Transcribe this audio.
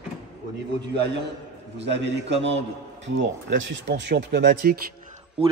Au niveau du haillon, vous avez les commandes pour la suspension pneumatique ou